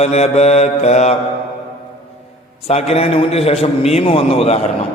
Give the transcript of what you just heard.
നബത. സാക്കിനായ നൂനിന് ശേഷം മീമ് വന്ന ഉദാഹരണം.